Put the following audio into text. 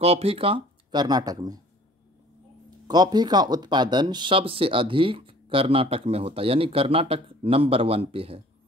Coffee का कर्नाटक में। Coffee का उत्पादन सबसे अधिक कर्नाटक में होता है, यानी कर्नाटक नंबर 1 पे है।